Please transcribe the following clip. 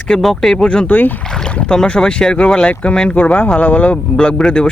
আজকের ব্লগটা এই পর্যন্তই। তোমরা সবাই শেয়ার করবা, লাইক কমেন্ট করবা, ভালো ভালো ব্লগ ভিডিও দেবো।